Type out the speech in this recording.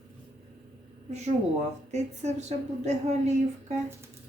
Жовтий, це вже буде голівка.